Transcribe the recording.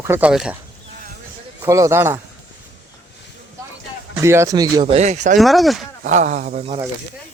ખડકા બેઠા, ખોલો તાણા. દી હાથમી ગયો ભાઈ. સાવી મારા ઘર? હા, ભાઈ, મારા ઘર.